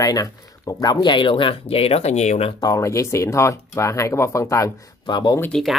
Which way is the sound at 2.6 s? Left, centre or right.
Left.